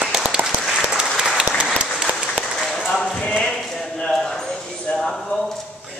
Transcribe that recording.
I'm Ken, and he's the uncle.